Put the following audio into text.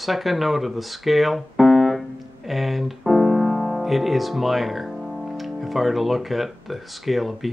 Second note of the scale, and it is minor. If I were to look at the scale of B.